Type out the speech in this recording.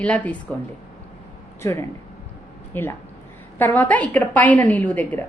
ఇలా తీసుకోండి, చూడండి ఇలా. తర్వాత ఇక్కడ పైన నిలువు దగ్గర.